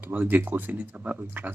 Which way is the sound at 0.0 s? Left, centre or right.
Right.